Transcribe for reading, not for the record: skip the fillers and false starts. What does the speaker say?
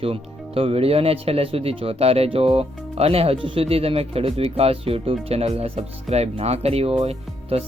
તો વિડીયોને છેલ્લે સુધી જોતા રહેજો અને હજુ સુધી તમે ખેડૂત વિકાસ યુટ્યુબ ચેનલને સબસ્ક્રાઈબ ના કરી હોય તો.